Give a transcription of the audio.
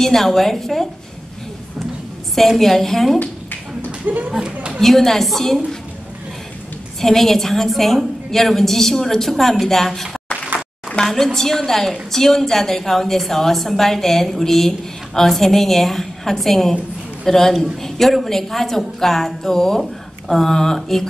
지나 웰펫, 세뮤얼 행, 유나 신, 세 명의 장학생 여러분 진심으로 축하합니다. 많은 지원자들 가운데서 선발된 우리 세 명의 학생들은 여러분의 가족과 또 이